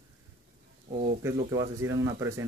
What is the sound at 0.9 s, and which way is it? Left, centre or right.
Speech, right.